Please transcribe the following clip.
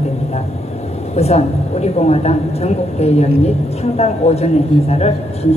됩니다. 우선 우리공화당 전국대의원 및 창당 5주년 행사를